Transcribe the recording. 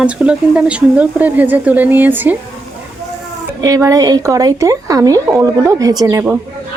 মাছগুলো কিন্তু আমি সুন্দর করে ভেজে তুলে নিয়েছি। এবারে এই কড়াইতে আমি ওলগুলো ভেজে নেব।